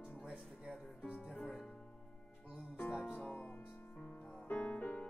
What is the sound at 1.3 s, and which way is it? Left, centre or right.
Speech, left.